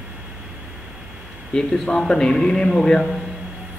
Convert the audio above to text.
एक तो इस फॉर्म का नेम रीनेम हो गया।